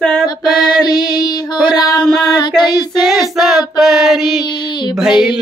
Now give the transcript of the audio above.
सपरी हो रामा कैसे सपरी। भैल।